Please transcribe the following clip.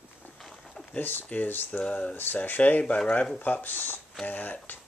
This is the Sachet by Rival Pups at